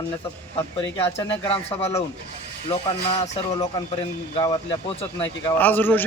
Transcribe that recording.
म्हणण्याचं तात्पर्य की अचानक ग्रामसभा लावून लोकांना, सर्व लोकांपर्यंत गावातल्या पोहोचत नाही की गावात आज रोजी.